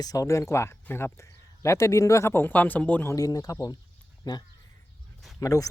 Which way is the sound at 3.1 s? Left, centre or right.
Left.